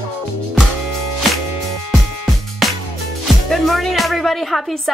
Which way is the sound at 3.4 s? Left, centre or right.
Centre.